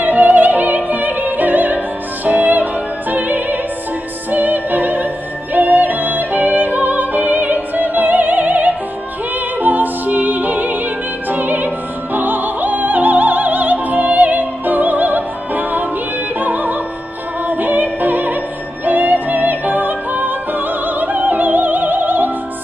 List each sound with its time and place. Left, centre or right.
0.0 s opera: right
2.2 s music: right